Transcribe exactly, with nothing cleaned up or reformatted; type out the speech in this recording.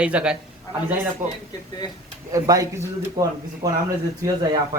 এই জায়গায় আমি জানি না কো- ভাই কিছু যদি কন, কিছু কন, আমরা যে থুয়ে যাই আপা।